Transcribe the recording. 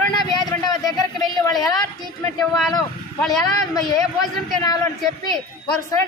Corona వ్యాధి ఉండే వారి దగ్గరికి వెళ్ళి వాళ్ళు ఎలా ట్రీట్మెంట్ ఇవ్వాలో, వాళ్ళు ఎలా ఏ భోజనం తినాలో అని చెప్పి వారు.